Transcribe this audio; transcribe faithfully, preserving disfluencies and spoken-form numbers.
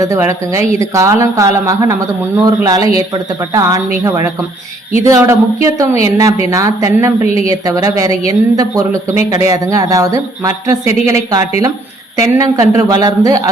வழக்கங்க. இது காலம் காலமாக நமது முன்னோர்களால் ஏற்படுத்தப்பட்ட ஆன்மீக வழக்கம். இதோட முக்கியத்துவம் என்ன அப்படின்னா, தென்னம்பிள்ளையை தவிர வேற எந்த பொருளுக்குமே கிடையாதுங்க. அதாவது மற்ற செடிகளை காட்டிலும் தென்னங்கன்று வளர்ந்து.